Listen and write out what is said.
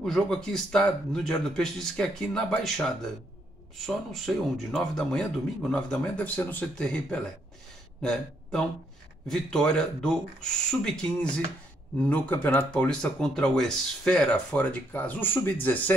O jogo aqui está no Diário do Peixe, diz que é aqui na Baixada. Só não sei onde, 9 da manhã, domingo, 9 da manhã, deve ser no CT Rei Pelé, né? Então, vitória do Sub-15 no Campeonato Paulista contra o Esfera, fora de casa. O Sub-17